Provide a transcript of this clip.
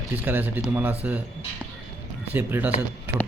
Practice करायसाठी तुम्हाला असं सेपरेट असं छोटं.